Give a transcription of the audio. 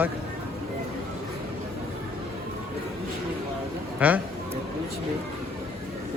Bak. He? Apple.